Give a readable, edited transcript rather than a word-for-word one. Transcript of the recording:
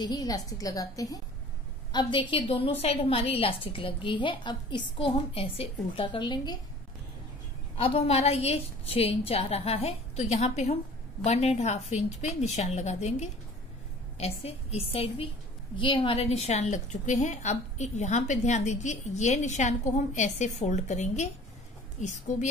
ही elastic लगाते हैं। अब देखिए दोनों साइड हमारी इलास्टिक लग गई है। अब इसको हम ऐसे उल्टा कर लेंगे। अब हमारा ये 6 इंच आ रहा है, तो यहाँ पे हम 1.5 इंच पे निशान लगा देंगे ऐसे। इस साइड भी ये हमारे निशान लग चुके हैं। अब यहाँ पे ध्यान दीजिए, ये निशान को हम ऐसे फोल्ड करेंगे, इसको भी।